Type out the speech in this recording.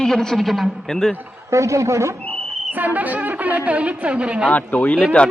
സ്വീകരിച്ചിരിക്കുന്നു. എന്ത്? ഒരിക്കൽ കൂടി, സന്ദർശകർക്കുള്ള ടോയ്ലറ്റ് സൗകര്യങ്ങൾ. ആ ടോയ്ലറ്റ്.